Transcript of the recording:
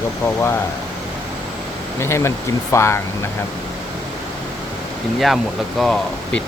ก็เพราะว่า ไม่ให้มันกินฟางนะครับ กินหญ้าหมดแล้วก็ปิด